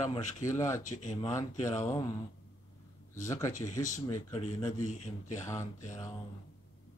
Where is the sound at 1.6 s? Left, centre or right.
Centre.